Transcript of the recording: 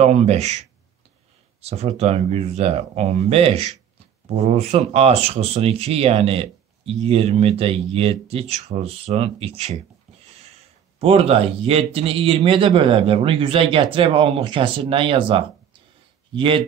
15. 0,15 vurulsun A çıxılsın 2, yəni 20-də 7 çıxılsın 2. Burada 7-ni 20-yə də bölə bilər. Bunu 100-ə gətirək və onluq kəsirlə yazaq. 7.